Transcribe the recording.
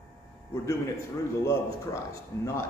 We're doing it through the love of Christ, not